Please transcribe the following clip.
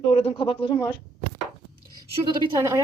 Doğradığım kabaklarım var. Şurada da bir tane.